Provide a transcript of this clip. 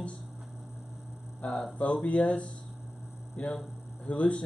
Phobias, you know, hallucinations.